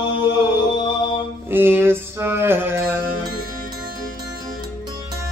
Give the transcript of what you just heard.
Israel.